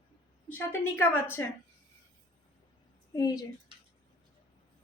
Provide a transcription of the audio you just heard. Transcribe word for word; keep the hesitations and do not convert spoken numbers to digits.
সাথে নিকাব আছে, এই যে।